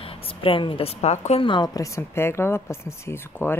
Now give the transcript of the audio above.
Spremim da spakujem, malo pre sam peglala pa sam se izgorela.